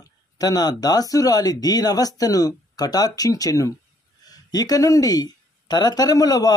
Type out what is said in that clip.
తన దాసురాలి దీనవస్థను కటాక్షించెను. ఇక నుండి తరతరముల.